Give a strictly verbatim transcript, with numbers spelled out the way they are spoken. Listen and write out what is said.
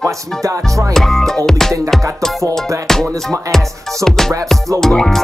Watch me die trying. The only thing I got to fall back on is my ass. So the raps flow long.